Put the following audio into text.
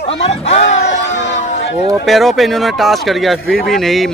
वो पैरों पे इन्होंने टच कर दिया, फिर भी नहीं।